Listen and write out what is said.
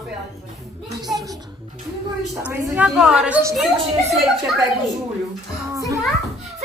E agora a gente tá E se ele tinha pego o Júlio? Será?